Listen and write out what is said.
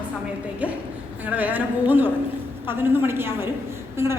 സമയത്തേക്ക് നിങ്ങളുടെ വേദന പോകുമെന്ന് പറഞ്ഞു. 11 മണിക്ക് ഞാൻ വരും, നിങ്ങളുടെ.